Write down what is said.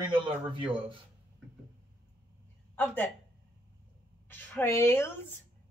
Doing a review of? Of the Trailz